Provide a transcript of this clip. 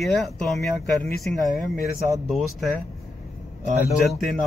है तो हम यहाँ करनी सिंह आए हैं, मेरे साथ दोस्त है जतिन।